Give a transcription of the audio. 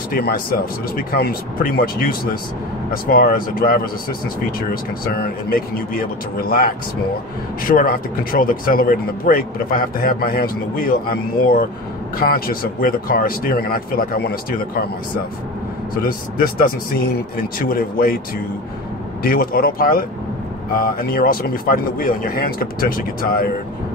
Steer myself. So this becomes pretty much useless as far as the driver's assistance feature is concerned and making you be able to relax more. Sure, I don't have to control the accelerator and the brake, but if I have to have my hands on the wheel, I'm more conscious of where the car is steering, and I feel like I want to steer the car myself. So this doesn't seem an intuitive way to deal with autopilot. And then you're also going to be fighting the wheel, and your hands could potentially get tired.